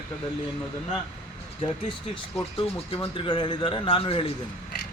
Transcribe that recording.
ಕರ್ನಾಟಕದಲ್ಲಿ ಅನ್ನೋದನ್ನು ಸ್ಟ್ಯಾಟಿಸ್ಟಿಕ್ಸ್ ಕೊಟ್ಟು ಮುಖ್ಯಮಂತ್ರಿಗಳು ಹೇಳಿದ್ದಾರೆ, ನಾನು ಹೇಳಿದ್ದೇನೆ.